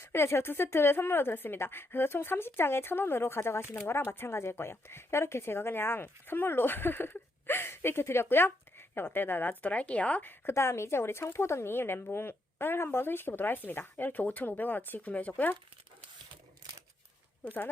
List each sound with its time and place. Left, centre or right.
0.0 s a woman's voice: left
10.5 s a woman's voice: left
17.4 s speech: left